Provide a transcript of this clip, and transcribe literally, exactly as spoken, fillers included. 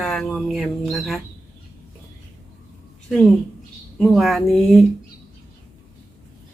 งอมแงมนะคะ ซึ่ง เมื่อวานนี้